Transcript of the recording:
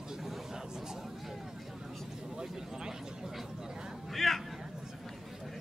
Ja!